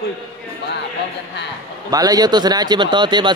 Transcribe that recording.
បាទបងចន្ទថា បាទឥឡូវយើងទស្សនាជាបន្តទៀតបាទ។